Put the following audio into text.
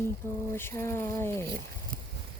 ก็ใช่